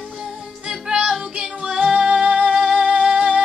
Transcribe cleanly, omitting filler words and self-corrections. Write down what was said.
Loves the broken world.